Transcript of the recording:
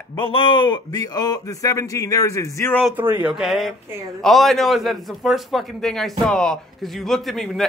Below the 17, there is a 03, okay? I don't care. All I know is that it's the first fucking thing I saw because you looked at me.